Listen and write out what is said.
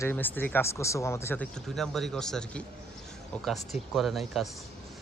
মিস্ত্রি কাজ করছে, ও আমাদের সাথে একটু দুই নাম্বারই করছে আর কি। ও কাজ ঠিক করে নাই, কাজ।